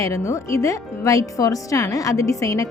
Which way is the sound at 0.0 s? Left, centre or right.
Left.